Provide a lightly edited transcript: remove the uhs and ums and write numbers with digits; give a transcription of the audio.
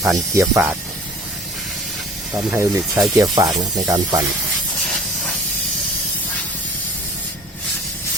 ผ่านเกียร์ฝาก ปั๊มไฮดรอลิกใช้เกียร์ฝากนะในการปั่น